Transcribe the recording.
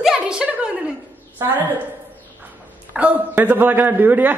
പുതിയ അഡീഷനൊക്കെ വന്നിന്. ഡ്യൂട്ടിയാ.